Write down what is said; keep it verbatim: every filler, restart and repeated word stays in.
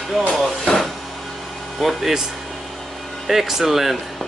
Door. What is excellent.